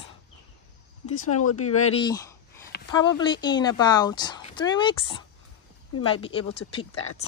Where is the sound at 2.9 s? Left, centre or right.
Centre.